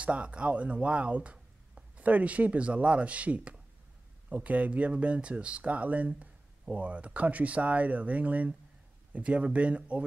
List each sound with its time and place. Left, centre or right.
0.0 s speech: right